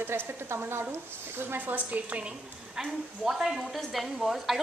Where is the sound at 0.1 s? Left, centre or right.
Right.